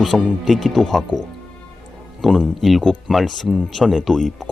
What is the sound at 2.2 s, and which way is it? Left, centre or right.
Speech, centre.